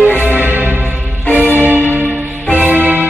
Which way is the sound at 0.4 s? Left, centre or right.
Right.